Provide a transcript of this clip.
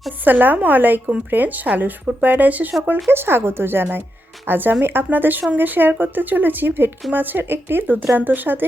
আসসালামু আলাইকুম friends, শালুস food প্যারাডাইসে সকলকে স্বাগত জানাই। আজ আমি আপনাদের সঙ্গে শেয়ার করতে চলেছি ভেটকি মাছের একটি দুর্দান্ত স্বাদের।